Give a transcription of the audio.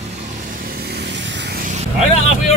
होइन, आफू।